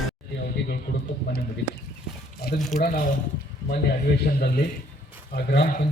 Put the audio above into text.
ಅವಧಿಗಳು ಕೂಡ ಮೊನ್ನೆ ಮುಗೀತು. ಅದನ್ನು ಕೂಡ ನಾವು ಮೊನ್ನೆ ಅಧಿವೇಶನದಲ್ಲಿ ಆ ಗ್ರಾಮ.